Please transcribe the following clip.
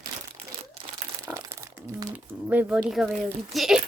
왜 머리가 왜 여기 있지?